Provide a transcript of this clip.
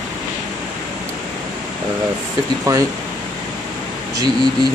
50 pint GED.